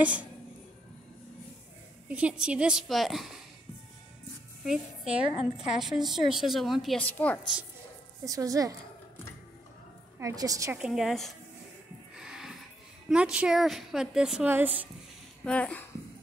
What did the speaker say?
You can't see this, but right there on the cash register it says Olympia Sports. This was it. Alright, just checking, guys. I'm not sure what this was, but.